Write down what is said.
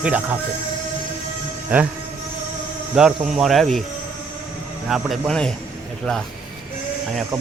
કીડા ખાશે. હે, દર સોમવારે આવી અને આપણે બને એટલા અહીંયા.